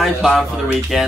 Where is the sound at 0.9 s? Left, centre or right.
Centre.